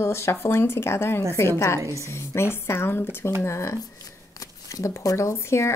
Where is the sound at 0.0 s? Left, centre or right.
Left.